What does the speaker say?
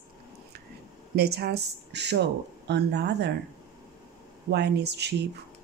Let us show another wireless chip.